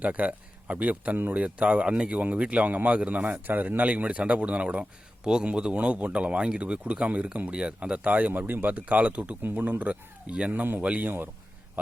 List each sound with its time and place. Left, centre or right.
0.0 s speech: right
8.3 s speech: right
10.5 s speech: right
10.8 s speech: right